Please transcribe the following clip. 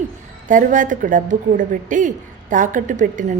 తరువాతకు డబ్బు కూడబెట్టి తాకట్టు పెట్టిన.